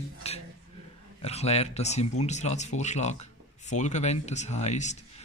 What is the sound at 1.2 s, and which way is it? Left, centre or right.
A man's voice, centre.